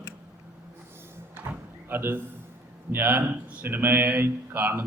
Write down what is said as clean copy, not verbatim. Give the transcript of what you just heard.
അത് ഞാൻ സിനിമയായി കാണുന്ന.